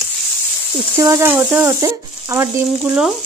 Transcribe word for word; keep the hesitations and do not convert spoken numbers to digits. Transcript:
উচ্ছে ভাজা হতে হতে আমার ডিমগুলো।